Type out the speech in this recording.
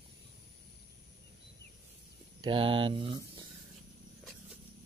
Dan.